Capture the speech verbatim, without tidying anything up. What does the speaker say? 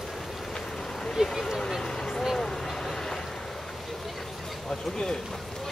아, 저게.